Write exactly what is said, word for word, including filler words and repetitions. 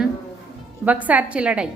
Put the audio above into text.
बक्सारची लढाई.